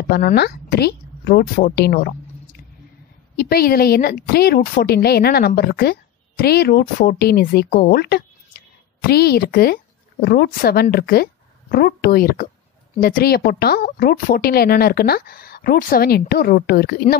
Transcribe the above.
பண்ணோம்னா 3 ரூட் 14 வரும். இப்போ இதில் என்ன 3 ரூட் 14இல் என்னென்ன நம்பர் இருக்குது? 3 root 14 is equal 3 இருக்குது, ரூட் 7 இருக்குது, ரூட் 2 இருக்குது. இந்த 3யை போட்டோம். ரூட் 14இல் என்னென்ன இருக்குன்னா root 7 into root 2 இருக்குது. இந்த